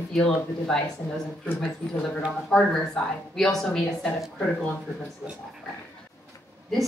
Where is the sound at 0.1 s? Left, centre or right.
Centre.